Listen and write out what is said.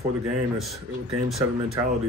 For the game, it's game 7 mentality.